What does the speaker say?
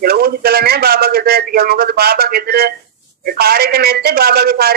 කියලා. ඌ හිතලා නෑ බාබා ගෙදර ඇති කියලා. මොකද බාබා ගෙදර කාර් එක නැත්තේ බාබාගේ කාර්.